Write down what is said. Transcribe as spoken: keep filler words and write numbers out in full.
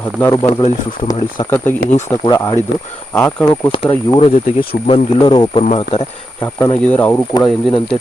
ಹದಿನಾರು ಬಾಲ್ಗಳಲ್ಲಿ ಫಿಫ್ಟಿ ಮಾಡಿ ಸಖತ್ತಾಗಿ ಇನ್ನಿಂಗ್ಸ್ನ ಕೂಡ ಆಡಿದ್ರು. ಆ ಕಾರಣಕ್ಕೋಸ್ಕರ ಇವರ ಜೊತೆಗೆ ಶುಭ್ಮನ್ ಗಿಲ್ ಅವರು ಓಪನ್ ಮಾಡ್ತಾರೆ. ಕ್ಯಾಪ್ಟನ್ ಆಗಿದ್ದಾರೆ ಅವರು ಕೂಡ ಎಂದಿನಂತೆ.